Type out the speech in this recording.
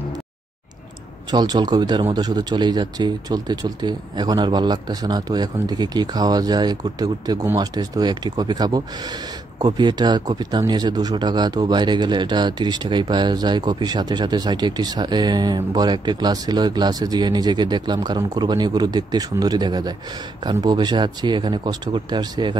চল চল কবিতার মতো শুধু চলেই যাচ্ছি, চলতে চলতে এখন আর ভালো লাগতেছে না। তো এখন দেখি কি খাওয়া যায়, ঘুরতে ঘুরতে ঘুম আসতেছে। তো একটি কফি খাবো। কফি, এটা কফির দাম নিয়েছে 200 টাকা। তো বাইরে গেলে এটা 30 টাকায় পাওয়া যায়। কফির সাথে সাথে সাইডে একটি বড় একটি গ্লাস ছিল, ওই গ্লাসে দিয়ে নিজেকে দেখলাম, কারণ কোরবানি গরু দেখতে সুন্দরই দেখা যায়। কারণ প্রবেশে আছি, এখানে কষ্ট করতে আসছি। এখানে।